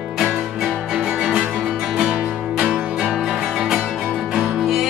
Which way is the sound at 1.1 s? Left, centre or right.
Right.